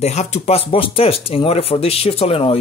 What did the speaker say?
They have to pass both tests in order for this shift solenoid